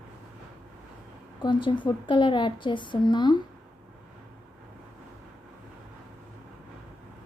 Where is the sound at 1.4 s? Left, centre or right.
Centre.